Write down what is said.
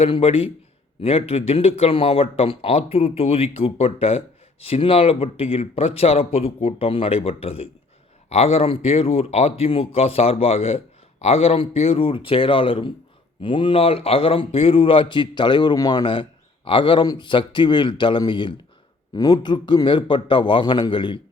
அதன்படி நேற்று திண்டுக்கல் மாவட்டம் ஆத்தூர் தொகுதிக்கு உட்பட்ட சின்னாளப்பட்டியில் பிரச்சார பொதுக்கூட்டம் நடைபெற்றது. அகரம் பேரூர் அதிமுக சார்பாக அகரம் பேரூர் செயலாளரும் முன்னாள் அகரம் பேரூராட்சி தலைவருமான அகரம் சக்திவேல் தலைமையில் 100க்கும் மேற்பட்ட வாகனங்களில்.